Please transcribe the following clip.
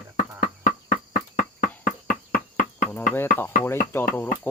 Thaum no peb tom hau lawm ib co rau lub qaub.